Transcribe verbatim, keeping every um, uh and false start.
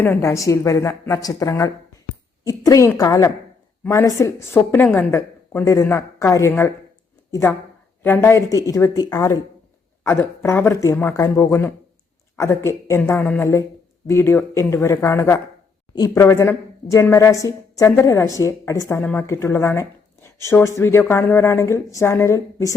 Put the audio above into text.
രാശിയിൽ വരുന്ന നക്ഷത്രങ്ങൾ. ഇത്രയും കാലം മനസ്സിൽ സ്വപ്നം കണ്ട് കൊണ്ടിരുന്ന കാര്യങ്ങൾ ഇതാ രണ്ടായിരത്തി ഇരുപത്തി ആറിൽ അത് പ്രാവർത്തികമാക്കാൻ പോകുന്നു. അതൊക്കെ എന്താണെന്നല്ലേ? വീഡിയോ എൻഡ് വരെ കാണുക. ഈ പ്രവചനം ജന്മരാശി, ചന്ദ്രരാശിയെ അടിസ്ഥാനമാക്കിയിട്ടുള്ളതാണ്. ഷോർട്സ് വീഡിയോ കാണുന്നവരാണെങ്കിൽ ചാനലിൽ.